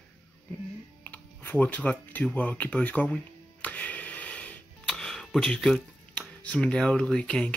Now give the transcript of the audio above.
For what's left to keep us going, which is good. Some of the elderly can't